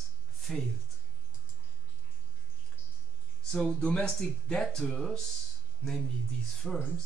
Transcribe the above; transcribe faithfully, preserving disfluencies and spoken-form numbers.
failed. So domestic debtors, namely these firms,